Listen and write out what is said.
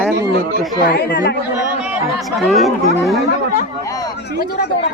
একটু শেয়ার করি। আজকে দিনে।